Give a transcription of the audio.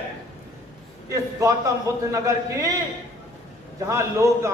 इस गौतम बुद्ध नगर की, जहां लोग।